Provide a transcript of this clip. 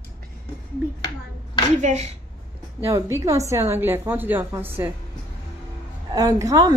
Big one. Divers. Non, big one, c'est en anglais. Comment tu dis en français? Un grand.